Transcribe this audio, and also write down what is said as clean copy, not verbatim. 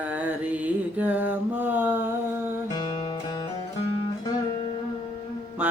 రి గ మ.